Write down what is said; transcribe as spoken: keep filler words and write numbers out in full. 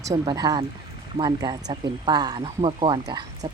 ชลประทานมันก็จะเป็นป่าเนาะเมื่อก่อนก็จะ